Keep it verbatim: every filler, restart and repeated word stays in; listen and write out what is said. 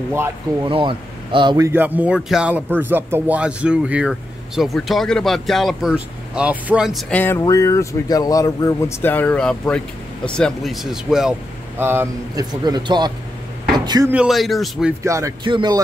Lot going on. Uh, we got more calipers up the wazoo here. So if we're talking about calipers, uh, fronts and rears, we've got a lot of rear ones down here, uh, brake assemblies as well. Um, if we're gonna talk accumulators, we've got accumulators.